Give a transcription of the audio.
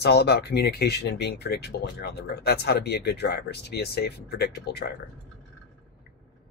It's all about communication and being predictable when you're on the road. That's how to be a good driver, is to be a safe and predictable driver.